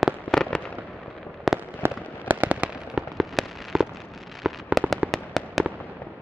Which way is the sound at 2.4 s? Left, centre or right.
Right.